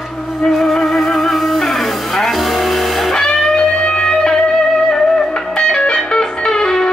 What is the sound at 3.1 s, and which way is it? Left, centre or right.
Music, centre.